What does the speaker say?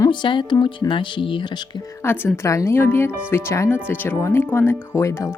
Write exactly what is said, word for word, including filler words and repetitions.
Сяятимуть наші іграшки. А центральний об'єкт, звичайно, це червоний коник Гойдалка.